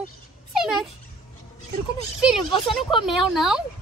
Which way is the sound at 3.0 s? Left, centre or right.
Centre.